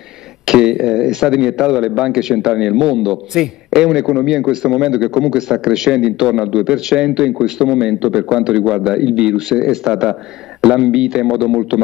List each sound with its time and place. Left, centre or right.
0.5 s a man's voice: centre